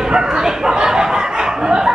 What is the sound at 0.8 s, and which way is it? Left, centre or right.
Chuckle, centre.